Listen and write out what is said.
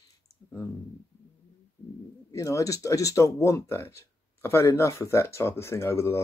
You know, I just don't want that. I've had enough of that type of thing over the